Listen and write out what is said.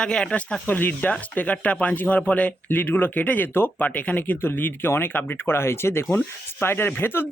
আগে অ্যাটাচ থাকতো লিডটা, স্পিকারটা পাঞ্চিং হওয়ার ফলে লিডগুলো কেটে যেত, বাট এখানে কিন্তু লিডকে অনেক আপডেট করা হয়েছে। দেখুন স্পাইডারের ভেতর।